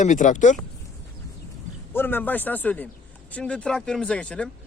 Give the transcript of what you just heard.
Bir traktör. Bunu ben baştan söyleyeyim. Şimdi traktörümüze geçelim.